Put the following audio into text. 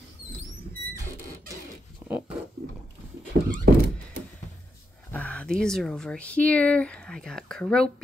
These are over here. I got Kerope.